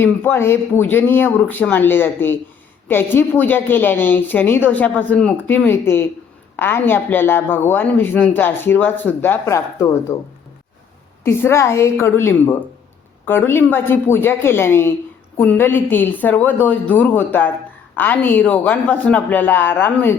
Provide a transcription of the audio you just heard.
पिंपळ हे पूजनीय वृक्ष मानले जाते. त्याची पूजा केल्याने शनिदोषापासून मुक्ती मिळते आणि आपल्याला भगवान विष्णूंचा आशीर्वादसुद्धा प्राप्त होतो. तिसरं आहे कडुलिंब. कडुलिंबाची पूजा केल्याने कुंडलीतील सर्व दोष दूर होतात आणि रोगांपासून आपल्याला आराम मिळतो.